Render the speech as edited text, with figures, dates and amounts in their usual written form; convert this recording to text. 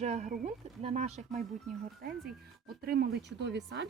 Вже ґрунт для наших майбутніх гортензій, отримали чудові саджанці.